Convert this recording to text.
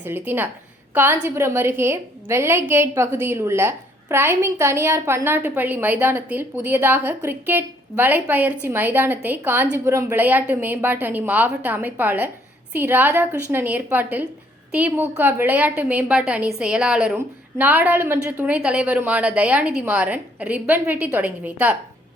செலுத்தினார். காஞ்சிபுரம் அருகே வெள்ளைகேட் பகுதியில் உள்ள பிரைமிங் தனியார் பன்னாட்டு பள்ளி மைதானத்தில் புதியதாக கிரிக்கெட் வலைப்பயிற்சி மைதானத்தை காஞ்சிபுரம் விளையாட்டு மேம்பாட்டு அணி மாவட்ட அமைப்பாளர் சி. ராதாகிருஷ்ணன் ஏற்பாட்டில் திமுக விளையாட்டு மேம்பாட்டு அணி செயலாளரும் நாடாளுமன்ற துணைத் தலைவருமான தயாநிதி மாறன் ரிப்பன் வெட்டி தொடங்கி வைத்தார்.